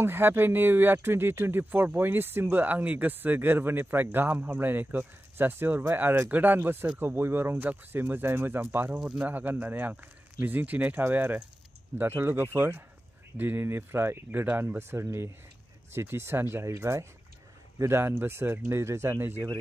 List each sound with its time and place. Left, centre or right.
0.0 s speech: right
8.9 s speech: centre
9.2 s speech: right